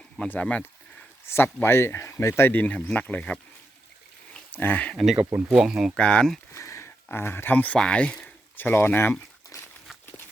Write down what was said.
มันสามารถ ซับไว้ในใต้ดินแหมนักเลยครับ อันนี้ก็ผลพวงของการ ทำฝายชะลอน้ำ